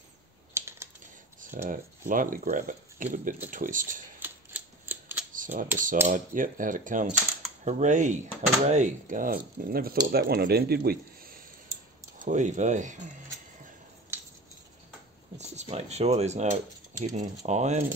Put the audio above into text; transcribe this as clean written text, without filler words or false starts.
So lightly grab it, give it a bit of a twist. Side to side, yep, out it comes. Hooray, hooray. God, never thought that one would end, did we? Oy vey. Let's just make sure there's no hidden iron.